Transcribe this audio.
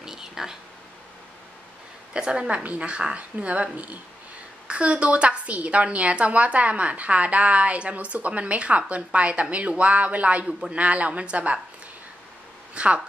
นี่นะ ก็จะเป็นแบบนี้นะคะ เนื้อแบบนี้ คือดูจากสีตอนนี้จำว่าแจมอะทาได้จำรู้สึกว่ามันไม่ขาวเกินไป แต่ไม่รู้ว่าเวลาอยู่บนหน้าแล้วมันจะแบบ ขาว